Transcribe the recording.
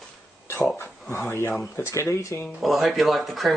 Top. Oh, yum. Let's get eating. Well, I hope you like the creme